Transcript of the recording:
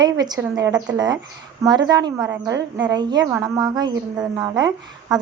வச்சிருந்த இடத்துல மருதாணி மரங்கள் நிறைய வனமாக இருந்ததுனால.